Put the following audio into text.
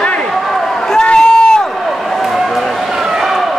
Go!